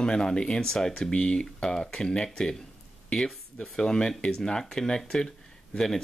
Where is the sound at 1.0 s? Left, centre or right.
Left.